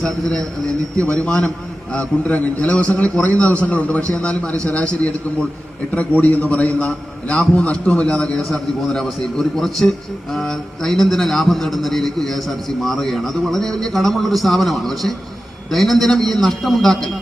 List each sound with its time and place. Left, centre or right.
0.0 s a man's voice: centre